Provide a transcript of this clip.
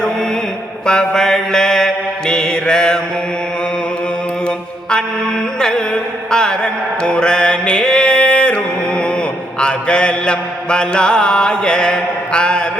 பவள நிறமும் அண்ணல் அரண் முரணேறும் அகலம் வலாய.